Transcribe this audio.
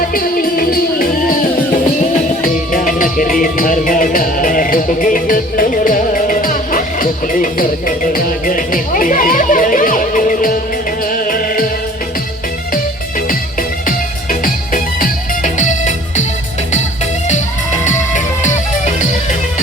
ನಗರಿ ಧಾರವಾಡ ಹುಡುಗಿ ನನ್ನೂರ, ಹುಬ್ಳಿ ಸರ್ಕಲ್ದಾಗ ನಿಂತಿದ್ದ ಯಾವೂರ?